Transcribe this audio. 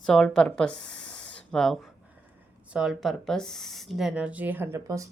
Soul purpose, wow, soul പർപ്പസിന്റെ energy 100%